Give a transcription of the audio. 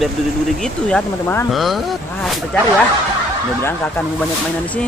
Berduri-duri gitu ya teman-teman. Wah, kita cari ya. Mudah-mudahan kakak nemu banyak mainan di sini.